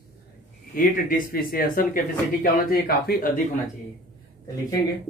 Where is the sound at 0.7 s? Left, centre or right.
Left.